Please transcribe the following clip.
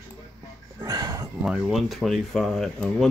My 125,